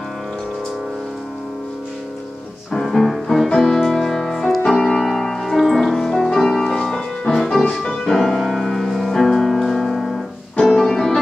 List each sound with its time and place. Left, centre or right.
2.8 s music: centre
8.1 s music: centre